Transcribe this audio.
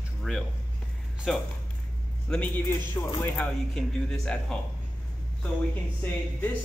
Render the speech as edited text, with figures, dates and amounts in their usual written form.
Drill. So let me give you a short way how you can do this at home. So we can say this.